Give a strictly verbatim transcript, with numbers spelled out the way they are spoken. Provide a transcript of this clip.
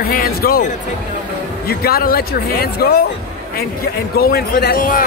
Hands go. You gotta let your hands go and, and go in for that.